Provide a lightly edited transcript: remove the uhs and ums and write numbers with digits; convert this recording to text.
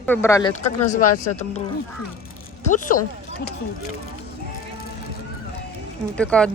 Выбрали. Как называется это было? Пуцу? Выпекают.